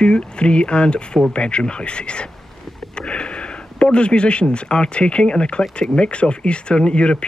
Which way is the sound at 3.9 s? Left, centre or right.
Left.